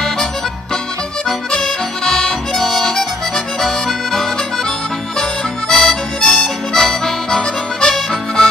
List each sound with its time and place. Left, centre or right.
1.5 s music: left
2.5 s music: centre
5.7 s harmonica: centre